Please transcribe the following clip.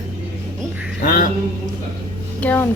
কেমন?